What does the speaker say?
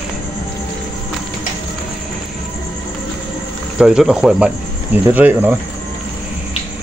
Cây rất là khỏe mạnh, nhìn cái rễ của nó này.